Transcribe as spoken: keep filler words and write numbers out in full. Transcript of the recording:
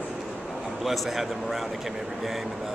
I'm blessed to have them around. They came every game, and uh,